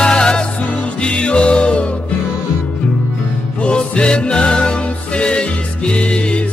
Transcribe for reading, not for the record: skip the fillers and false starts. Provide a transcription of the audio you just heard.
Braços de outro, você não se esqueça.